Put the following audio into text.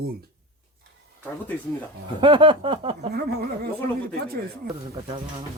잘 붙어 있습니다. 이걸로 붙어 있는 거예요. 그러니까 자동하는.